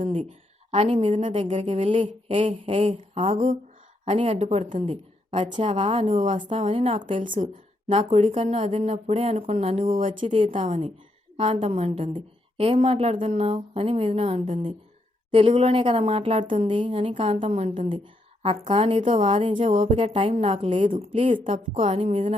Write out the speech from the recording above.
అని మిథున దగ్గరికి వెళ్ళి ఏ ఏ ఆగు అని అడ్డుపడుతుంది. వచ్చావా? నువ్వు వస్తావని నాకు తెలుసు. నా కుడి కన్ను అదిరినప్పుడే అనుకున్నా నువ్వు వచ్చి తీరుతావని కాంతమ్మ అంటుంది. ఏం మాట్లాడుతున్నావు అని మిథున అంటుంది. తెలుగులోనే కదా మాట్లాడుతుంది అని కాంతమ్మ అంటుంది. అక్క, నీతో వాదించే ఓపిక టైం నాకు లేదు, ప్లీజ్ తప్పుకో అని మిథున.